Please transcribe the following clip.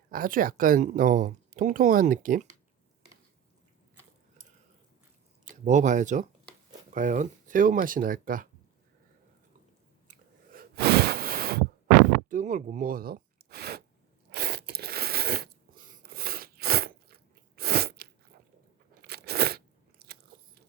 아주 약간 통통한 느낌. 먹어봐야죠. 과연 새우 맛이 날까? 뜨거운 걸 못 먹어서.